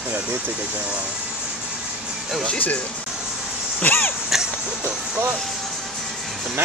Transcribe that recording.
I think I did take that joint wrong. That's what she said. What the fuck?